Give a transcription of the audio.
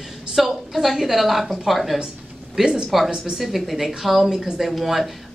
So, because I hear that a lot from partners, business partners specifically, they call me because they want